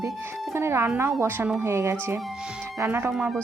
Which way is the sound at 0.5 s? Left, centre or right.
Right.